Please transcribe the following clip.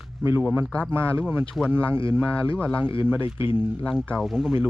ไม่รู้ว่ามันกลับมาหรือว่ามันชวนรังอื่นมา หรือว่ารังอื่นมาได้กลิ่นรังเก่าผมก็ไม่รู้